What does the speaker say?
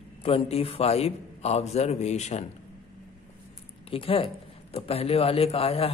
25 observation. ठीक है, तो पहले वाले का आया।